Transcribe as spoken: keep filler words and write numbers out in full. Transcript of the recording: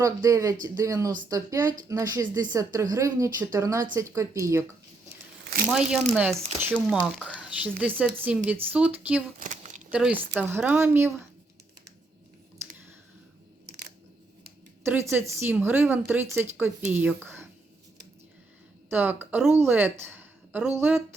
сорок дев'ять дев'яносто п'ять на шістдесят три гривні чотирнадцять копійок. Майонез Чумак шістдесят сім відсотків, триста грамів, тридцять сім гривень тридцять копійок. Так, рулет. Рулет.